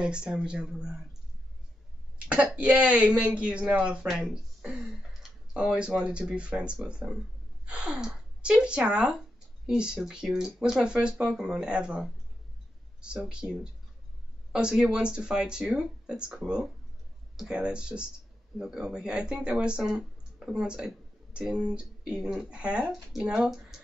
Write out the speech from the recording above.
Next time we jump around. Yay, Menki is now a friend. Always wanted to be friends with him. Chimchar! He's so cute. Was my first Pokemon ever. So cute. Oh, so he wants to fight too? That's cool. Okay, let's just look over here. I think there were some Pokemons I didn't even have, you know?